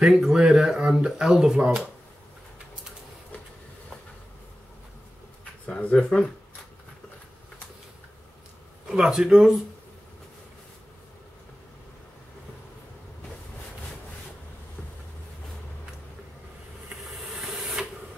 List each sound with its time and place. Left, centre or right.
0.0 s speech: centre
5.8 s speech: centre
8.8 s speech: centre
17.0 s hiss: centre